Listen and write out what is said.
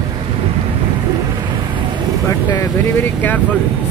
But very, very careful.